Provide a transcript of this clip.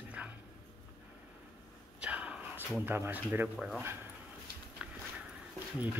자, 소음 다 말씀드렸고요. 이